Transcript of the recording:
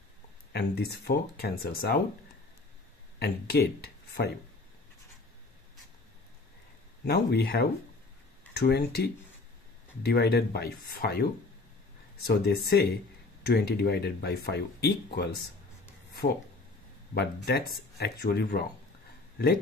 And this 4 cancels out and get 5. Now we have 20 divided by 5. So they say 20 divided by 5 equals 4, but that's actually wrong. Let